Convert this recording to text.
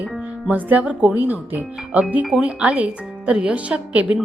मजल्यावर कोणी नव्हते. अगदी कोणी आलेच तर यशच्या केबिन.